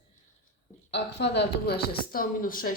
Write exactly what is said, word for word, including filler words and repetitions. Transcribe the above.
A kwadrat równa się sto minus sześć.